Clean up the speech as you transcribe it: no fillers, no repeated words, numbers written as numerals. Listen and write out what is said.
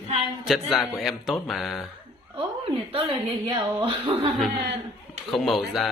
Chất da của em tốt mà. Ô, nè tốt là hiểu hiểu. Không màu da.